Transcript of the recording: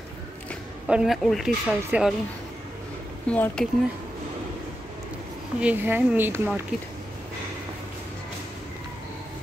और मैं उल्टी साइड से आ रही हूँ मार्केट में। ये है मीट मार्केट।